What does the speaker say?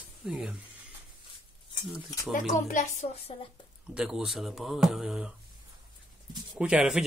Igen. Hát itt van De kompresszor szelep. Dekószelep, aha, ja. Kutyára figyelj!